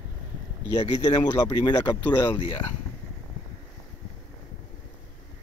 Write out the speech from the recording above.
Y aquí tenemos la primera captura del día.